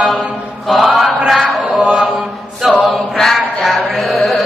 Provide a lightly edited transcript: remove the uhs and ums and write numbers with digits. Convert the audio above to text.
ง ขอพระองค์ทรงพระเจริ